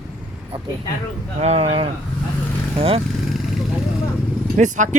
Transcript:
Okey. Ha. Ha? Ni sakit.